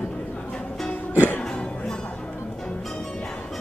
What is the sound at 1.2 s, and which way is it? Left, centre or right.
Music, left.